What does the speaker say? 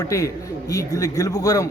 కాబట్టి ఈ గెలుపు గుర్రం.